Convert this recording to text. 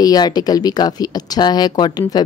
ये आर्टिकल भी काफ़ी अच्छा है, कॉटन।